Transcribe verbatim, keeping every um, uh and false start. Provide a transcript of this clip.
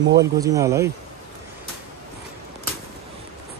Mobile गोजीमा हाल है।